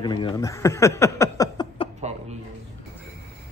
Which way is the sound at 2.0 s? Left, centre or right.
Right.